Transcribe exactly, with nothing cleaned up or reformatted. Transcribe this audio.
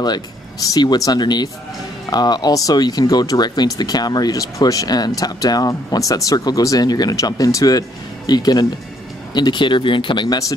Like see what's underneath. Uh, also, you can go directly into the camera. You just push and tap down. Once that circle goes in, you're gonna jump into it. You get an indicator of your incoming message.